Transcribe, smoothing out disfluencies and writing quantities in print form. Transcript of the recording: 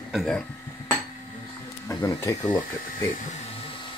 And then I'm going to take a look at the paper.